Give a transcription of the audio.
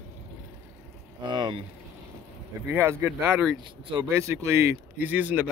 If he has good battery, so basically he's using the